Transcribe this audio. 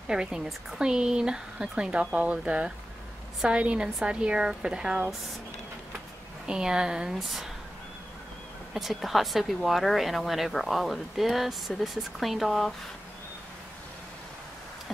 Everything is clean. I cleaned off all of the siding inside here for the house, and I took the hot soapy water and I went over all of this, so this is cleaned off.